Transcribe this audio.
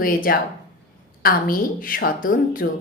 হয়ে যাও। আমি স্বতন্ত্র।